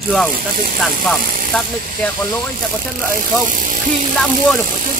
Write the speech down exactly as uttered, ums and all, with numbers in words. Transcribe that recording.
Trường, xác định sản phẩm, xác định xe có lỗi, xe có chất lượng hay không. Khi đã mua được một chiếc.